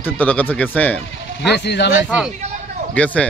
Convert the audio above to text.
তোর কাছে গেছেন? গেছি, জানাইছি। গেছে।